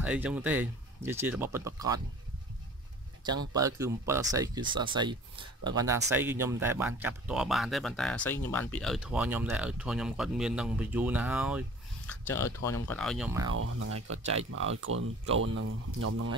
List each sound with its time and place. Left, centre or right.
0.0 s speech: centre
3.3 s speech: centre
12.1 s speech: centre
13.5 s speech: right